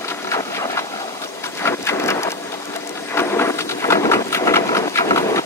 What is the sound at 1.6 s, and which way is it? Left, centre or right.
Wood, left.